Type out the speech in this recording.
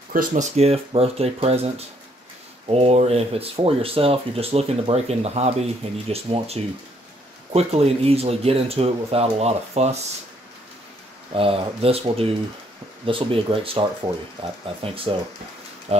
Christmas gift, birthday present, or if it's for yourself, you're just looking to break into the hobby and you just want to quickly and easily get into it without a lot of fuss, this will be a great start for you. I think so.